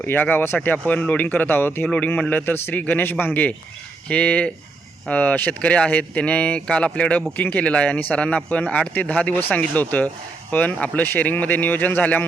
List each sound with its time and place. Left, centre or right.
0.0 s speech: left